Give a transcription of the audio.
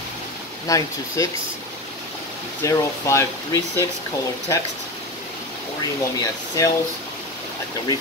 926-0536. Call or text, or email me at sales@thereef.